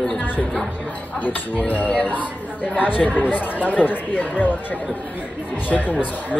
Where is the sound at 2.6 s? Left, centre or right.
Left.